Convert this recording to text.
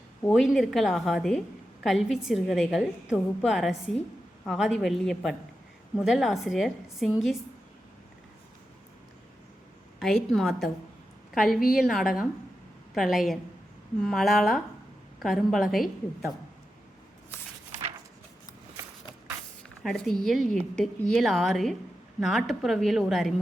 ஓய்ந்திருக்கலாகாது கல்விச் சிறுகதைகள் தொகுப்பு அரசி ஆதிவள்ளியப்பன். முதல் ஆசிரியர் சிங்கிஸ் ஐத்மாத்தவ். கல்வியியல் நாடகம் பிரளயன். மலாலா கரும்பலகை யுத்தம். அடுத்து இயல் 8, இயல் 6 நாட்டுப்புறவியல் ஒரு அறிமுகம்.